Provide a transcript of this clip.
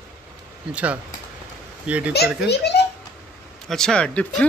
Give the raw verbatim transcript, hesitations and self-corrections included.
अच्छा, ये डिप करके, अच्छा डिप।